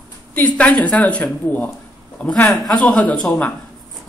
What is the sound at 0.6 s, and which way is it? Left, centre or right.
A woman's voice, centre.